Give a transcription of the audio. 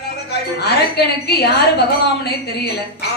அரக்கனுக்கு யாரு பகவானே தெரியல.